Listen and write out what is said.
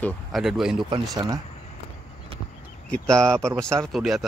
Tuh, ada dua indukan di sana. Kita perbesar tuh di atas.